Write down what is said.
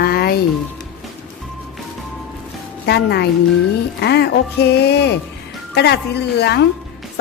ด้านในนี้โอเค กระดาษสีเหลือง